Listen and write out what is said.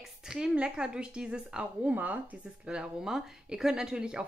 Extrem lecker durch dieses Aroma, dieses Grillaroma. Ihr könnt natürlich auch